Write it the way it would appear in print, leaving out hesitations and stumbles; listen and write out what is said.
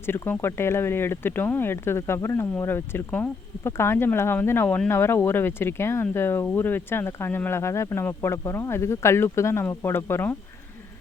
வச்சுருக்கோம். கொட்டையெல்லாம் வெளியே எடுத்துட்டோம். எடுத்ததுக்கப்புறம் நம்ம ஊற வச்சுருக்கோம். இப்போ காஞ்ச மிளகாய் வந்து நான் 1 ஹவராக ஊற வச்சுருக்கேன். அந்த ஊற வச்ச அந்த காஞ்ச மிளகாய் தான் இப்போ நம்ம போட போகிறோம். அதுக்கு கல்லுப்பு தான் நம்ம போட போகிறோம்.